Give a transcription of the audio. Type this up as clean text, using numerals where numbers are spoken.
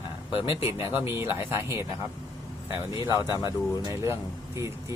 เปิดไม่ติดเนี่ยก็มีหลายสาเหตุนะครับ แต่วันนี้เราจะมาดูในเรื่องที่